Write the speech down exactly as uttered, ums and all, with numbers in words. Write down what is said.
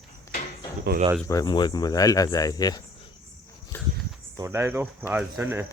રાજભાઈ મોજ મોજ હાલ્યા જાય છે. તો ડાયરો આજ છે ને.